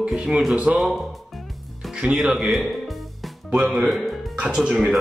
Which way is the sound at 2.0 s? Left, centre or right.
Centre.